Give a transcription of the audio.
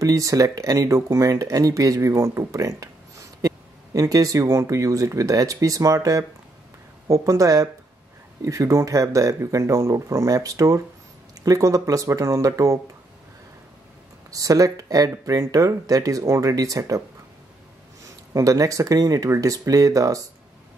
Please select any document, any page we want to print. In case you want to use it with the HP Smart app, open the app. If you don't have the app, you can download from App Store. Click on the plus button on the top. Select Add Printer that is already set up. On the next screen, it will display the